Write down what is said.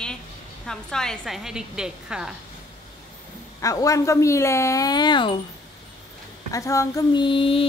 ทำสร้อยใส่ให้เด็กๆค่ะ อาอ้วนก็มีแล้ว อาทองก็มี